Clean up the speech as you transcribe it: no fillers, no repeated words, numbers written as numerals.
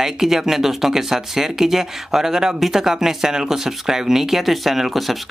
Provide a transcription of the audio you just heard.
Like कीजिए, अपने दोस्तों के साथ शेयर कीजिए और अगर अभी तक आपने इस चैनल को सब्सक्राइब नहीं किया तो इस चैनल को सब्सक्राइब।